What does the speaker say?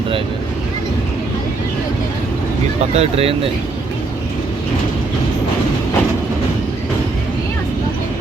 Track. ఈ పక్క train.